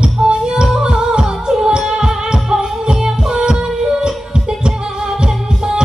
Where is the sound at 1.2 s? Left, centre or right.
Centre.